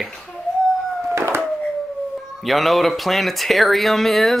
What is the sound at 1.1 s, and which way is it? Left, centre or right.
Dog, right.